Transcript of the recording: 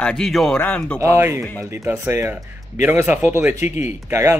Allí llorando. Ay, maldita sea. ¿Vieron esa foto de Chiqui cagando?